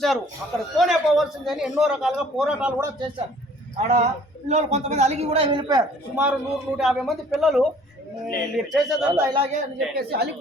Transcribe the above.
అక్కడ పోనే పోవాల్సిందని ఎన్నో రకాలుగా పోరాటాలు కూడా చేశారు. ఆడ పిల్లలు కొంతమంది అలిగి కూడా వెళ్ళిపోయారు. సుమారు 100-150 మంది పిల్లలు మీరు చేసేదంతా ఇలాగే అని చెప్పేసి అలిగి.